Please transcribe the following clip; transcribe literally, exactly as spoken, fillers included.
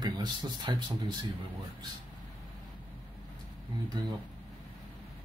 Let's let's type something to see if it works. Let me bring up.